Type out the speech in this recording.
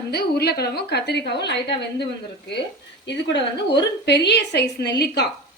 வந்து உருளைக்கிழங்கும் கத்திரிக்காவும் லைட்டாக வெந்து வந்திருக்கு. இது கூட வந்து ஒரு பெரிய சைஸ் நெல்லிக்காய்.